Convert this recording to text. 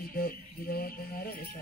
Di bawah pengaruh.